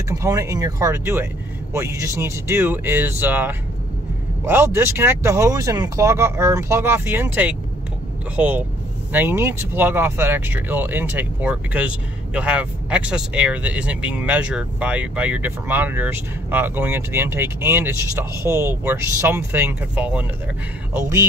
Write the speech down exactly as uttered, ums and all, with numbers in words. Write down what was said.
Component in your car to do it. What you just need to do is, uh, well, disconnect the hose and clog off, or plug off the intake hole. Now you need to plug off that extra little intake port because you'll have excess air that isn't being measured by, by your different monitors uh, going into the intake, and it's just a hole where something could fall into there. A leaf.